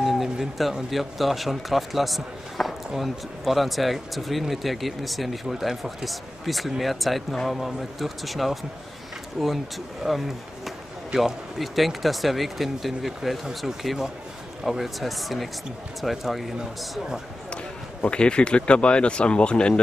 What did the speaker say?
In dem Winter und ich habe da schon Kraft lassen und war dann sehr zufrieden mit den Ergebnissen und ich wollte einfach das bisschen mehr Zeit noch haben, um durchzuschnaufen. Und ja, ich denke, dass der Weg, den wir gewählt haben, so okay war. Aber jetzt heißt es die nächsten 2 Tage hinaus machen. Okay, viel Glück dabei, dass am Wochenende.